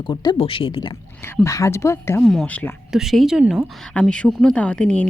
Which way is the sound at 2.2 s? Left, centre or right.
Centre.